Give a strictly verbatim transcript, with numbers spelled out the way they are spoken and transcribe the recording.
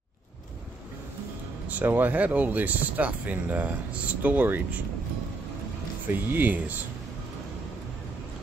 So I had all this stuff in uh, storage for years.